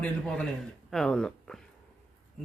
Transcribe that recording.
వెళ్ళిపోతున్నాయండి. అవును.